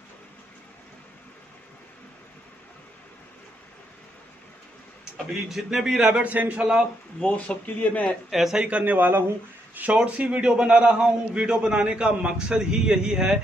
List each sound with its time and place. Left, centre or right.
5.3 s a man's voice: centre
7.2 s speech: left
8.3 s a man's voice: centre
8.6 s a man's voice: right